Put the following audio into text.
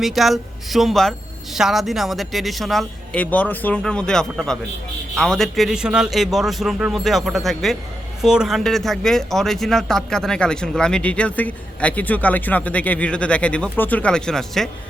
আগামীকাল সোমবার সারাদিন আমাদের ট্রেডিশনাল এই বড় শোরুমটার মধ্যে অফারটা পাবেন। আমাদের ট্রেডিশনাল এই বড় শোরুমটার মধ্যে অফারটা থাকবে 400-এ থাকবে অরিজিনাল তাঁত কাতানের কালেকশনগুলো। আমি ডিটেলসে কিছু কালেকশন আপনাদেরকে এই ভিডিওতে দেখাই দিব, প্রচুর কালেকশন আসছে।